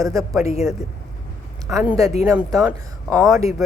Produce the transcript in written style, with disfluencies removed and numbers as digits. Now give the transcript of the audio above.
கருதப்படுகிறது. அந்த தினம்தான் ஆடி.